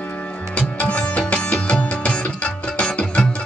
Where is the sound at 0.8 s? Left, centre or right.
Centre.